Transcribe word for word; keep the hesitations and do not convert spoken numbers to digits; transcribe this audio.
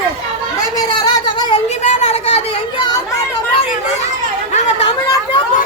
இந்த மாதிரி அராஜகம் எங்கேயுமே நடக்காது. எங்கேயும் ஆர்ப்பாட்டமோ இல்லையோ, நாங்க தமிழ்நாட்டிலே.